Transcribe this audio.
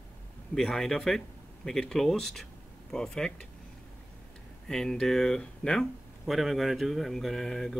behind of it, make it closed. Perfect. And now what am I gonna do? I'm gonna go.